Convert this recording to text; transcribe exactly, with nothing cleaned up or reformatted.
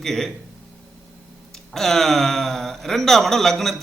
ரெண்டாம் இடம் லக்னத்துக்கு.